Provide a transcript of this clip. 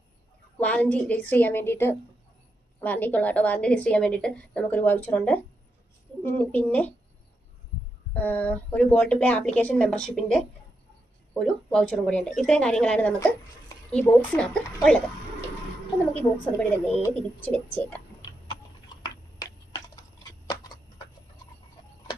Warranty register ചെയ്യാൻ വേണ്ടിയിട്ട്, വാറണ്ടിക്കുള്ള കേട്ടോ, വാറണ്ടി രജിസ്റ്റർ ചെയ്യാൻ വേണ്ടിയിട്ട് നമുക്കൊരു വൗച്ചറുണ്ട്. പിന്നെ ഒരു bolt play application മെമ്പർഷിപ്പിന്റെ ഒരു വൗച്ചറും കൂടിയുണ്ട്. ഇത്രയും കാര്യങ്ങളാണ് നമുക്ക് ഈ ബോക്സിനകത്ത് ഉള്ളത്. അപ്പം നമുക്ക് ഈ ബോക്സ് അതുപടി തന്നെ തിരിച്ച് വെച്ചേക്കാം.